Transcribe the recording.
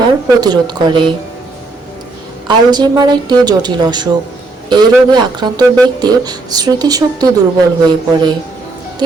প্রতিরোধ করে। আলঝেইমার একটি জটিল অসুখ। এই রোগে আক্রান্ত ব্যক্তির স্মৃতিশক্তি দুর্বল হয়ে পড়ে।